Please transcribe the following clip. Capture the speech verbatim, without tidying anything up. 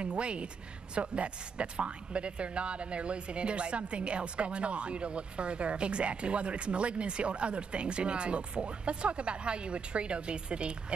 Weight, so that's that's fine. But if they're not and they're losing any weight, There's something else going on. You to look further. Exactly, whether it's malignancy or other things you right. need to look for. Let's talk about how you would treat obesity.